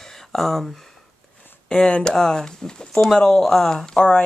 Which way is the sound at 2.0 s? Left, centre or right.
Centre.